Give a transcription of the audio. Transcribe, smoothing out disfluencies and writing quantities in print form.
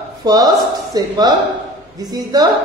First sepal, this is the